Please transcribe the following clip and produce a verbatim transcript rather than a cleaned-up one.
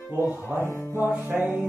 Og harpa skein.